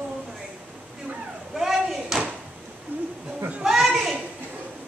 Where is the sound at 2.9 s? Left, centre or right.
Right.